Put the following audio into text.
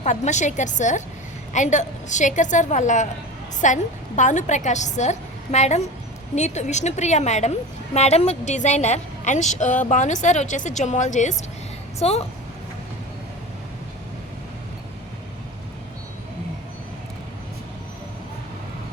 Padmasekhar sir and Shekhar sir వాళ్ళ son Bhanuprakash sir, madam Neetu Vishnupriya madam, madam designer and Bhanu sir వచ్చేసి gemmologist. So.